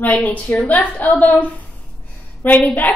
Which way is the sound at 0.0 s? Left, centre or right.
Left.